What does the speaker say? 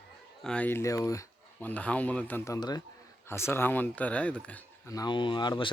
ಇಲ್ಲಿ ಒಂದು ಹಾವು ಬಂದೈತೆ ಅಂತಂದ್ರೆ ಹಸಿರು ಹಾವು ಅಂತಾರೆ ಇದಕ್ಕೆ. ನಾವು ಆಡು ಭಾಷೆ.